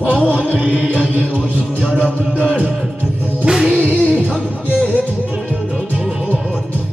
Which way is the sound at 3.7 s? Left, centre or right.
Right.